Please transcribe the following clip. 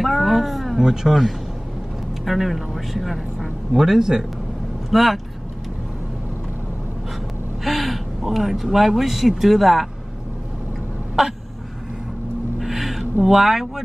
Which one? I don't even know where she got it from. What is it? Look. What? Why would she do that? Why would